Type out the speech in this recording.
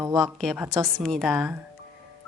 여호와께 바쳤습니다.